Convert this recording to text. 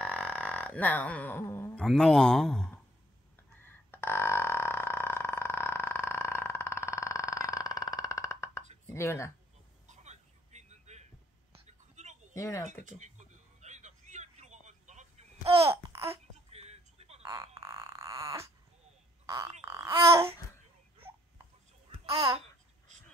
나. 안 나와. 리온아. 리온아 어떡해?